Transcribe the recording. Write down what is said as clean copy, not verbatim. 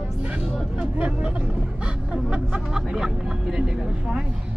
Maria, tírate.